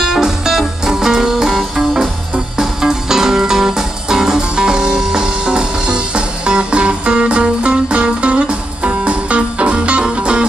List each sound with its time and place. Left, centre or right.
0.0 s music: centre